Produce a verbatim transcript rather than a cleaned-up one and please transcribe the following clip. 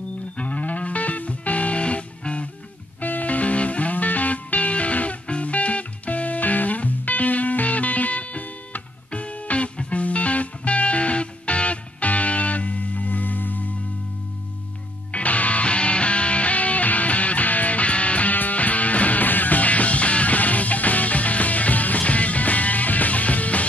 (no speech)